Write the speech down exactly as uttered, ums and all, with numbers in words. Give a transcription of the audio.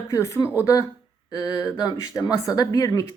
Bırakıyorsun, oda işte masada bir miktar.